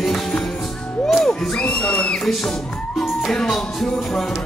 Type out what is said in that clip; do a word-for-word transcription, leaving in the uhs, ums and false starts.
T-shirts. There's also an official Get Along Tour program.